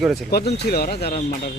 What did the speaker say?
করেছিল। কজন ছিল ওরা যারা মার্ডার?